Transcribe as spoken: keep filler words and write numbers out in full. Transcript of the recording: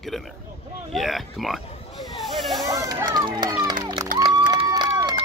Get in there. Yeah, come on.